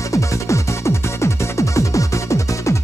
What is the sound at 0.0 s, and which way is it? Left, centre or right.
Music, left.